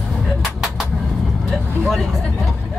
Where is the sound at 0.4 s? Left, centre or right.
Centre.